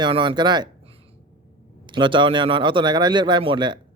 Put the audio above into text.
นวนอนก็ได้ เราจะเอาแนวนอนเอาตัวไหนก็ได้เลือกได้หมดแหละ